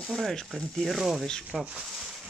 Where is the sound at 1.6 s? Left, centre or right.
Centre.